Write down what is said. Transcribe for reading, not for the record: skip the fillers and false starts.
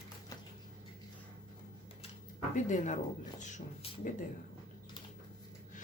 Біди нароблять, що? Біди нароблять.